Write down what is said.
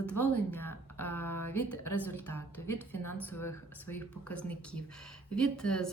Задоволення від результату, від фінансових своїх показників, від